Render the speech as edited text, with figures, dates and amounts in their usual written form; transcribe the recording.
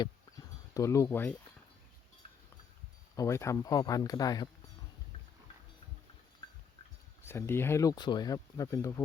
ก็บตัวลูกไว้ เอาไว้ทำพ่อพันธุ์ก็ได้ครับ แสนดีให้ลูกสวยครับถ้าเป็นตัวผู้